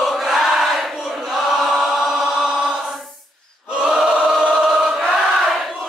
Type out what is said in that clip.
Rogai por nós. Rogai por